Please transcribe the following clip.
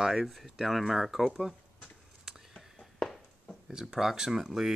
Down in Maricopa is approximately